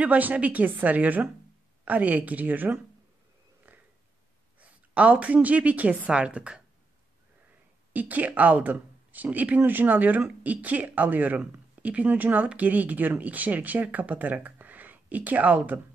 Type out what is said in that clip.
Başına bir kez sarıyorum. Araya giriyorum. Altıncıyı bir kez sardık. 2 aldım. Şimdi ipin ucunu alıyorum. 2 alıyorum. İpin ucunu alıp geriye gidiyorum. İkişer ikişer kapatarak. 2 aldım.